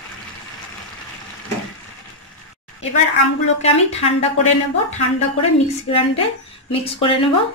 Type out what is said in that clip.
এবার আমগুলোকে আমি ঠান্ডা করে নেব। ঠান্ডা করে মিক্স গ্রাইন্ডে মিক্স করে নেব।